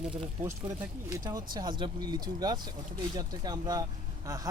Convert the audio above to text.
ধরনের পোস্ট করে থাকি। এটা হচ্ছে হাজরাপুরি লিচুর গাছ, অর্থাৎ এই জাতটাকে আমরা